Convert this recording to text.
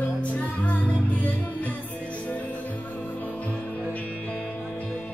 Trying to get a message through.